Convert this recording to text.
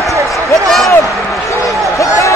Get down! Get down!